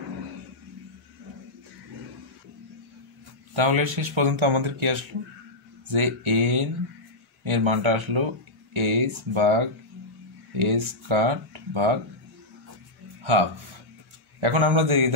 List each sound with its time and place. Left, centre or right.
3.5 s speech: right
13.2 s speech: right